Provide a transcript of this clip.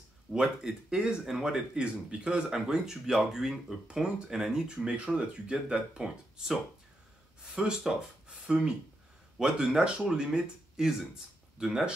What it is and what it isn't, because I'm going to be arguing a point and I need to make sure that you get that point. So, first off, for me, what the natural limit isn't. The